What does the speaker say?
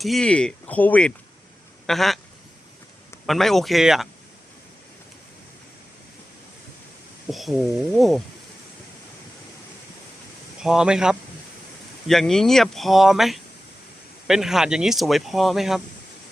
ที่โควิด นะฮะ มันไม่โอเคอ่ะ โอ้โห พอไหมครับ อย่างนี้เงียบพอไหม เป็นหาดอย่างนี้สวยพอไหมครับ